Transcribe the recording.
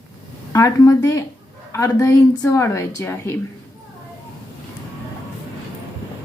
8मध्ये अर्धा इंच वाढवायचे आहे.